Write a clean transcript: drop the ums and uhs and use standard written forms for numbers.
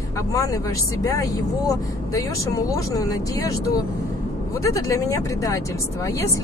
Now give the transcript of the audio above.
Обманываешь себя, его, даешь ему ложную надежду. Вот это для меня предательство. А если